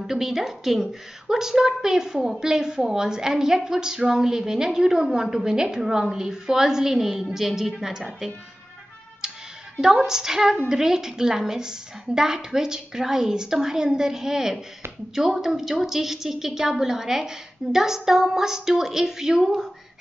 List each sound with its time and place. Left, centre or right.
0.0 s a woman's voice: centre
9.2 s music: centre
9.8 s a woman's voice: centre